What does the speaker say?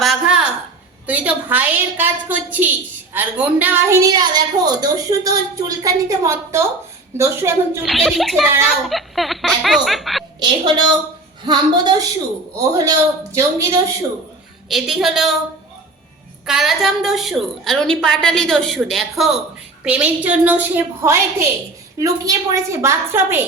বাঘা, তুই তো ভাইয়ের কাজ করছিস, আর গুন্ডা বাহিনীরা দেখো, দস্যু তো চুলকানিতে মত্ত, দস্যু এখন চুলকে দিচ্ছে, দাঁড়াও দেখো, এ হলো হাম্ব দস্যু, ও হলো জঙ্গি দস্যু, এটি হলো কালাজাম দস্যু, আর উনি পাটালি দস্যু। দেখো, প্রেমের জন্য সে ভয়তে লুকিয়ে পড়েছে বাথটবে।